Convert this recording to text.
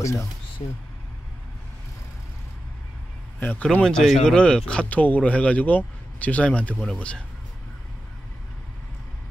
보세요. 예, 그러면 이제 이거를 카톡으로 해가지고 집사님한테 보내보세요.